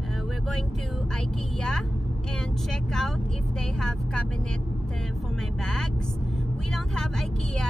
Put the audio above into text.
We're going to IKEA and check out if they have cabinet for my bags. We don't have IKEA.